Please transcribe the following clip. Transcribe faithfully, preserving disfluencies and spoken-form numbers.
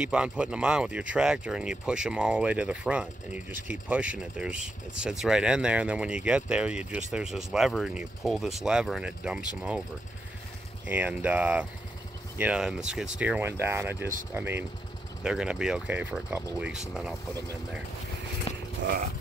Keep on putting them on with your tractor, and you push them all the way to the front, and you just keep pushing it. There's, it sits right in there, and then when you get there, you just, there's this lever, and you pull this lever, and it dumps them over. And, uh, you know, and the skid steer went down. I just, I mean, they're gonna be okay for a couple weeks, and then I'll put them in there. Uh,